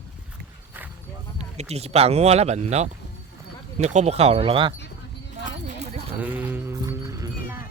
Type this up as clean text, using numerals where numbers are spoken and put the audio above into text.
ໄປกินขี้ปากงัวแล้วบัดเนาะ นึกว่าบ่เข้าหรอกละว่า